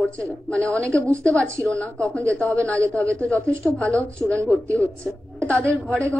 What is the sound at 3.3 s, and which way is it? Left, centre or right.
Speech, right.